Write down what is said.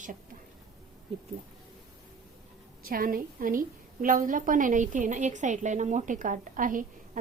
शकता, इथला छान आहे. आणि ब्लाऊजला पण आहे ना, इथे आहे ना एक साईडला आहे ना मोठे काठ आहे.